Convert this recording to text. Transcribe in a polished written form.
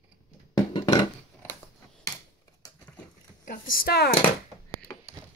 Got the star.